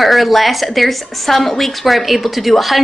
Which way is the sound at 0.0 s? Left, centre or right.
Centre.